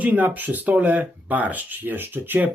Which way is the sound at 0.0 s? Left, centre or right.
Right.